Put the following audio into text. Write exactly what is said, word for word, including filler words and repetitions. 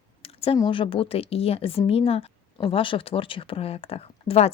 Це може бути і зміна у ваших творчих проєктах.